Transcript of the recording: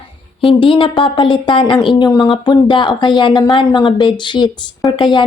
Hindi napapalitan ang inyong mga punda o kaya naman mga bedsheets or kaya.